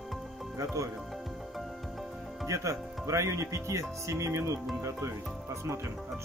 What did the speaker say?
Готовим. Где-то в районе 5-7 минут будем готовить. Посмотрим.